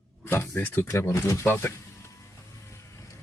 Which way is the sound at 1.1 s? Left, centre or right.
Left.